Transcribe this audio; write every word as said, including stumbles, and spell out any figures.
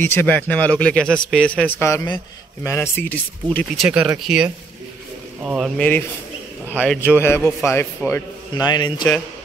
पीछे बैठने वालों के लिए कैसा स्पेस है इस कार में। मैंने सीट इस पूरी पीछे कर रखी है और मेरी हाइट जो है वो five point nine inch है।